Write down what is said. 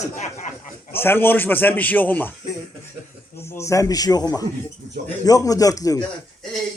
Sen konuşma, sen bir şey okuma. Sen bir şey okuma. Yok mu dörtlüğün? Ey.